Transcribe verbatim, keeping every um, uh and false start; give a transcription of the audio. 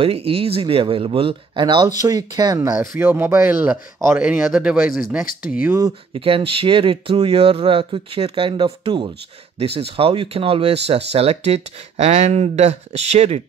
Very easily available. And also you can, if your mobile or any other device is next to you, you can share it through your uh, quick share kind of tools. This is how you can always uh, select it and uh, share it.